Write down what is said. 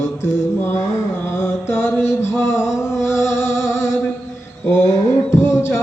মাতার ভার, ওঠো।